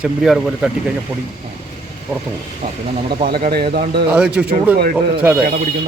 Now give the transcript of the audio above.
ചെമ്പരിയാട് പോലെ തട്ടിക്കഴിഞ്ഞാൽ പൊടി പുറത്തു പോകും. പിന്നെ നമ്മുടെ പാലക്കാട് ഏതാണ്ട് അത് ചൂട് കിടപിടിക്കുന്ന.